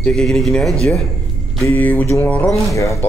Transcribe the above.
Ya kayak gini-gini aja. Di ujung lorong ya.